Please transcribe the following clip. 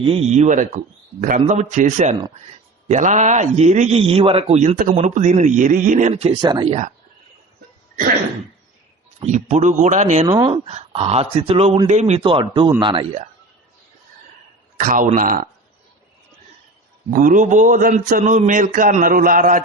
ఈ వరకు గ్రంథము చేశాను. ఎలా ఎరిగి ఈ వరకు, ఇంతకు మునుపు దీనిని ఎరిగి నేను చేశానయ్యా. ఇప్పుడు కూడా నేను ఆ స్థితిలో ఉండే మీతో అంటూ ఉన్నానయ్యా. కావున గురుబోధంచను మేల్క నరులారా.